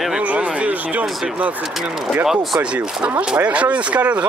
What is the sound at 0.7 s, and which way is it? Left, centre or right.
Speech, right.